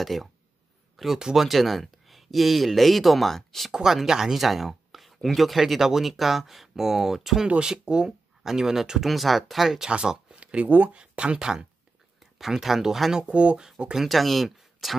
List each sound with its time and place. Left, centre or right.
0.0 s speech: centre
3.7 s speech: centre
7.4 s speech: centre
9.8 s speech: centre; by 11.0 s right
11.0 s speech: centre
13.3 s speech: right
13.9 s speech: centre